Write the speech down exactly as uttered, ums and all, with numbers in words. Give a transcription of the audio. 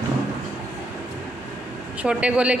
छोटे गोले।